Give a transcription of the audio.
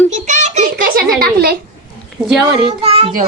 पीठ कशाचं टाकलंय? ज्वारी.